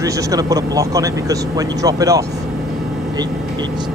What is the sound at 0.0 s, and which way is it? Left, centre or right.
Speech, centre.